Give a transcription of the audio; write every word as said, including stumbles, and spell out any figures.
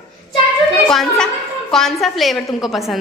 कौन सा कौन सा फ्लेवर तुमको पसंद?